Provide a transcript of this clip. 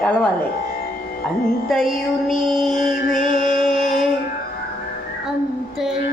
కలవాలి. అంతయు నీవే. అంతయు.